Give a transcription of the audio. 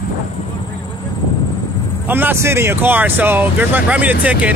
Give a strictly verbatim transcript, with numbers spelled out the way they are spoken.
I'm not sitting in your car, so just write me the ticket.